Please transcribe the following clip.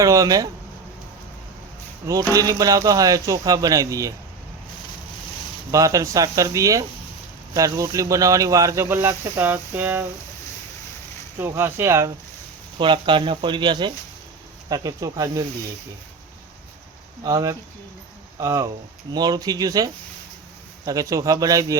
અમે રોટલી નહીં બનાવતા હોય, ચોખા બનાવી દઈએ, ભાત અને શાક કરી દઈએ. તાર રોટલી બનાવવાની વાર જબર લાગશે, તાર કે ચોખા છે, આ થોડાક કાઢના પડી રહ્યા છે, તાર કે ચોખા મેળ દઈએ કે. હવે હા, મોડું થઈ ગયું છે, તાર કે ચોખા બનાવી દઈએ.